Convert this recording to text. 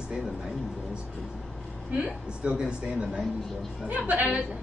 Stay in the 90s though. That's crazy. Hmm? It's still gonna stay in the 90s though. That's Yeah, but